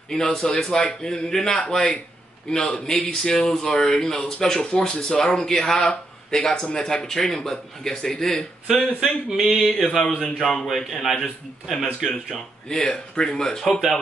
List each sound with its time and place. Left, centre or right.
0.1 s speech: centre
8.7 s a man's voice: centre
12.6 s speech: centre